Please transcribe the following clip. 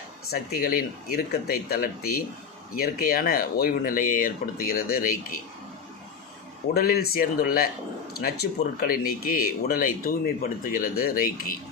சக்திகளின் இறுக்கத்தை தளர்த்தி இயற்கையான ஓய்வு நிலையை ஏற்படுத்துகிறது ரெய்கி. உடலில் சேர்ந்துள்ள நச்சுப் பொருட்களை நீக்கி உடலை தூய்மைப்படுத்துகிறது ரெய்கி.